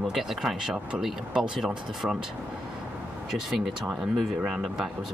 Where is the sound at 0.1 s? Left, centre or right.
Centre.